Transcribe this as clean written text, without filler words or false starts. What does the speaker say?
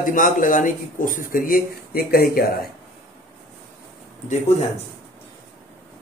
दिमाग लगाने की कोशिश करिए, ये कहे क्या रहा है, देखो ध्यान से।